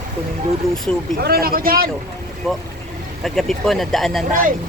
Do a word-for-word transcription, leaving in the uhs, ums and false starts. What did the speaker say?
Kung lulusubin kami dito. Po. Kagabi po, nadaanan namin.